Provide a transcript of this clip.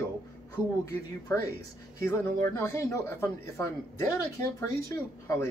Who will give you praise? He's letting the Lord know, hey, no, if I'm dead, I can't praise you.